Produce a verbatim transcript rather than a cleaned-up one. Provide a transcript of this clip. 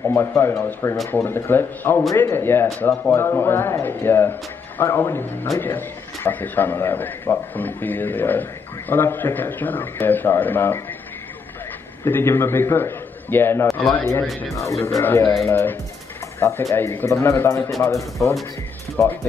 On my phone, I was screen recorded the clips. Oh, really? Yeah, so that's why no it's not way. In. Yeah. I, I wouldn't even notice. That's his channel there, like from a few years ago. I'll have to check out his channel. Yeah, shouted him out. Did it give him a big push? Yeah, no. I like the editing, like, with, uh... Yeah, no. That took ages, because I've never done anything like this before. Like,